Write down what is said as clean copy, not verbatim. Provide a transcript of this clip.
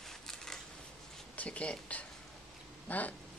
to get that.